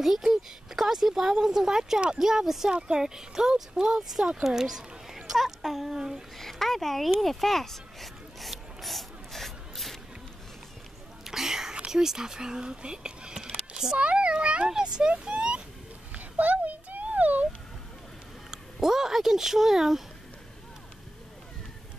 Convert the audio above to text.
He can cause you problems and watch out. You have a sucker. Toads love suckers. Uh-oh. I better eat it fast. Can we stop for a little bit? Water around us, Hickey. What we do? Well, I can swim.